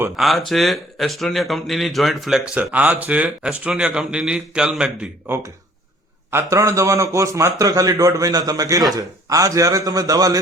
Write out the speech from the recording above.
આ છે એસ્ટોનિયા કંપનીની જોઈન્ટ ફ્લેક્સર. આ છે એસ્ટોનિયા કંપનીની કેલમેકડી. ઓકે, આ ત્રણ દવાનો કોર્સ માત્ર ખાલી 1.5 મહિના તમે કર્યો છે. આ જ્યારે તમે દવા.